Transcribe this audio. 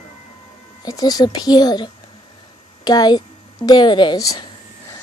It disappeared. Guys, there it is.